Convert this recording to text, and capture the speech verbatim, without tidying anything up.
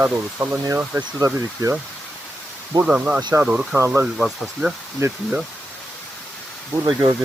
Doğru sallanıyor ve şurada birikiyor. Buradan da aşağı doğru kanallar vasıtasıyla iletiliyor. Burada gördüğünüz